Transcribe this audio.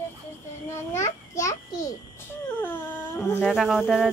Not yucky. Dara oh, dara.